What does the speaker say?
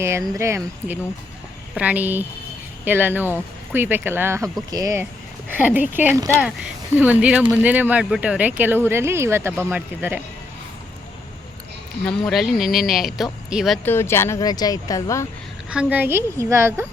ಅಂದರೆ ಏನು ಪ್ರಾಣಿ ಎಲ್ಲನೂ ಕುಯ್ಬೇಕಲ್ಲ ಹಬ್ಬಕ್ಕೆ, ಅದಕ್ಕೆ ಅಂತ ಒಂದಿನ ಮುಂದೆನೇ ಮಾಡಿಬಿಟ್ಟವ್ರೆ. ಕೆಲವು ಊರಲ್ಲಿ ಇವತ್ತು ಹಬ್ಬ ಮಾಡ್ತಿದ್ದಾರೆ. ನಮ್ಮೂರಲ್ಲಿ ನಿನ್ನೆನೇ ಆಯಿತು. ಇವತ್ತು ಜಾನಗ ರಜಾ ಇತ್ತಲ್ವ, ಹಾಗಾಗಿ ಇವಾಗ.